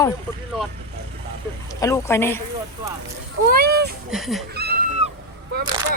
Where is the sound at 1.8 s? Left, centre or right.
Centre.